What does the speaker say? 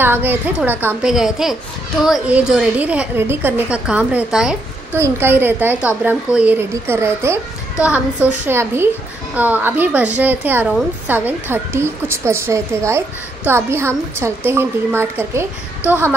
आ गए थे, थोड़ा काम पे गए थे। तो ये जो रेडी करने का काम रहता है तो इनका ही रहता है। तो अब्राम को ये रेडी कर रहे थे। तो हम सोच रहे हैं अभी बज रहे थे अराउंड 7:30 कुछ बज रहे थे गाइस। तो अभी हम चलते हैं डी मार्ट करके। तो हम।